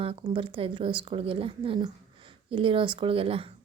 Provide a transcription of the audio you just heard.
ಹಾಕೊಂಬರ್ತಾಯಿದ್ರು ಹಸುಗಳಿಗೆಲ್ಲ. ನಾನು ಇಲ್ಲಿರೋ ಹಸುಗಳಿಗೆಲ್ಲ.